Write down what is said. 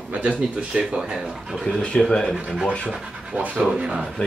I just need to shave her hair lah. Okay, just shave her and wash her. Wash her, yeah.